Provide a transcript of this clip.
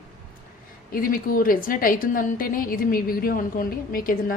ఇది మీకు రెజనేట్ అవుతుందంటేనే ఇది మీ వీడియో అనుకోండి. మీకు ఏదైనా.